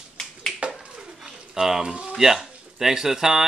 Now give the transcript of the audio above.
Yeah, thanks for the time.